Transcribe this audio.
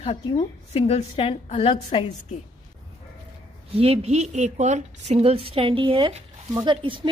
दिखाती हूँ single stand अलग साइज के। ये भी एक और सिंगल स्टैंड ही है, मगर इसमें।